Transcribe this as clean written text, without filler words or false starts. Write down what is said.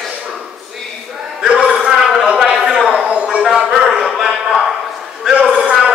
True. There was a time when a white funeral home would not bury a black body. There was a time.